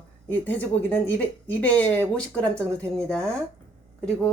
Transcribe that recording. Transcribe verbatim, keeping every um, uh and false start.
이 돼지고기는 이백, 이백오십 그램 정도 됩니다. 그리고